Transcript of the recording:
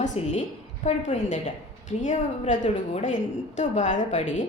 సొమ్మసిల్లి పడిపోయిందట. ప్రియవ్రతుడు కూడా ఎంతో బాధపడి.